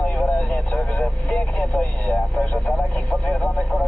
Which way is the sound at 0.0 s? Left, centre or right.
Left.